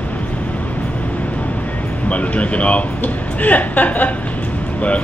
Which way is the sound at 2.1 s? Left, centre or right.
Left.